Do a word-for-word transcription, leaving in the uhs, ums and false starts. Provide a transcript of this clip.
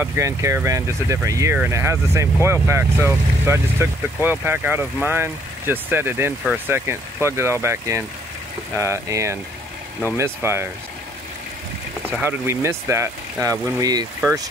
Grand Caravan, just a different year, and it has the same coil pack. So, so I just took the coil pack out of mine, just set it in for a second, plugged it all back in, uh, and no misfires. So how did we miss that? Uh, when we first